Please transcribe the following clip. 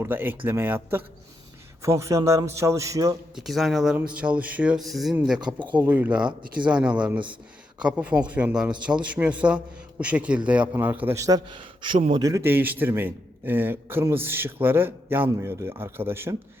Burada ekleme yaptık. Fonksiyonlarımız çalışıyor. Dikiz aynalarımız çalışıyor. Sizin de kapı koluyla dikiz aynalarınız, kapı fonksiyonlarınız çalışmıyorsa bu şekilde yapın arkadaşlar. Şu modülü değiştirmeyin. Kırmızı ışıkları yanmıyordu arkadaşın.